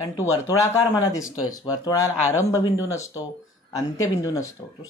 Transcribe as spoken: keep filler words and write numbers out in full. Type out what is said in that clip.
कारण तू वर्तुळाकार मला दिसतोयस. वर्तुळाला आरंभबिंदू नसतो, अंत्यबिंदू नसतो. तू.